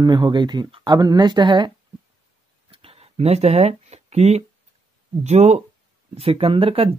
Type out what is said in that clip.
में हो गई थी। अब नेक्स्ट है कि जो सिकंदर का